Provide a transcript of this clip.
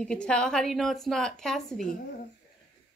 You could tell. How do you know it's not Cassidy?